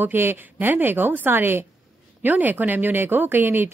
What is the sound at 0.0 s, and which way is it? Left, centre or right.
Speech, right.